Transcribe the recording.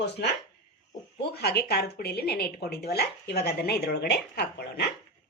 ಕೋಸ್ನ ಉಪ್ಪು ಹಾಗೆ ಖಾರದ ಪುಡಿಯಲ್ಲಿ ನೆನೆ ಇಟ್ಕೊಂಡಿದ್ವಲ್ಲ, ಇವಾಗ ಅದನ್ನು ಇದರೊಳಗಡೆ ಹಾಕ್ಕೊಳ್ಳೋಣ.